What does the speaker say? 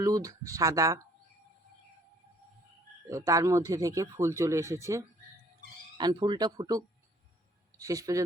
হলুদ সাদা, তার মধ্যে থেকে ফুল চলে এসেছে। আর ফুলটা ফুটুক শেষ পর্যন্ত।